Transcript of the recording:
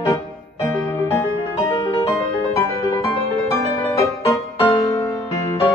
(no speech)